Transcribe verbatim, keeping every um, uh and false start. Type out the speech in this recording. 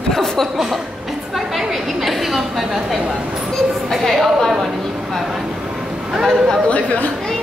Pavlova. It's my favorite. You made me one for my birthday once. Okay, I'll buy one and you can buy one. I'll buy the pavlova.